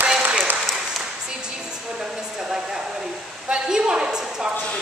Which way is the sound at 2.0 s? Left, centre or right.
Centre.